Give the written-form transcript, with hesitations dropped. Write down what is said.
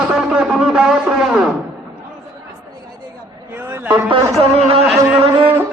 সকলকে দিনী দাওয়াত রইল। উক্ত ইসলামী মহাসম্মেলনে।